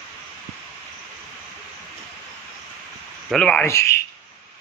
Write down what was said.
चलो बारिश।